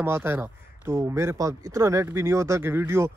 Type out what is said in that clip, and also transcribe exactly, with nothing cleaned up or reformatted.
आता है ना, तो मेरे पास इतना नेट भी नहीं होता कि वीडियो।